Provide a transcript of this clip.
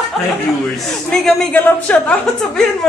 Hi viewers. Mega mega love shout out. Sabihin mo.